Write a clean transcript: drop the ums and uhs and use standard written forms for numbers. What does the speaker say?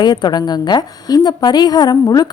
தொடங்குங்க. இந்த பரிகாரம் முழுக்க.